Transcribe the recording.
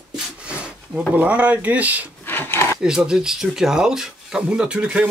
Wat belangrijk is, is dat dit stukje hout, dat moet natuurlijk helemaal